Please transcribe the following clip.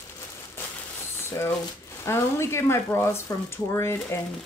So I only get my bras from Torrid and